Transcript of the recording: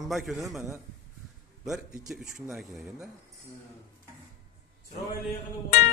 Shanba kuni mana 1, 2, 3 kundan keyin ekanda. Chiroyli qilib.